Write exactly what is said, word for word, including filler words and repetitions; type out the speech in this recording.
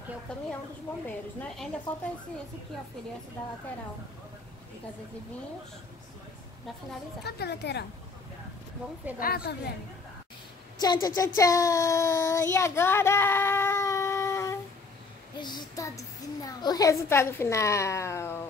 Aqui é o caminhão dos bombeiros, né? Ainda falta esse, esse aqui, ó, filho, esse da lateral. Os adesivinhos pra finalizar. Cadê a lateral? Vamos ver. Ah, tá vendo. Tchan, tchan, tchan, tchan! E agora? Resultado final. O resultado final.